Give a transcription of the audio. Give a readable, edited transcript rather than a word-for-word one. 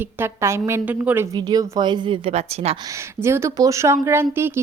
ঠিকঠাক time maintain করে video voice দিতে পারছি না। যেহেতু পৌষ সংক্রান্তি।